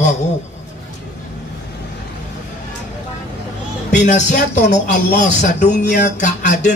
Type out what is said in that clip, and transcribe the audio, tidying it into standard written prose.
Bagu. Pinasia tanu nu Allah sa dunya ka aden